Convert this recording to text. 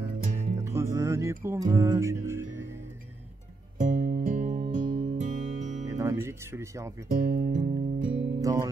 d'être venu pour me chercher. Et dans la musique, celui-ci rentre mieux. Dans